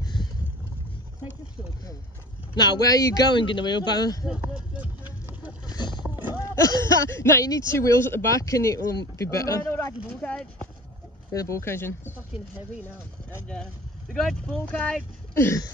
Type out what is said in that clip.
Take the circle. Now, where are you going in the wheelbarrow? No, you need two wheels at the back and it will be better. I'm going to the ball cage. Get the ball cage in. It's fucking heavy now. And we going to ball cage.